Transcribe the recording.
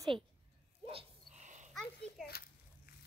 Yes! I'm Seeker.